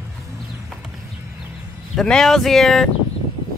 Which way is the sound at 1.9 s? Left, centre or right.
Centre.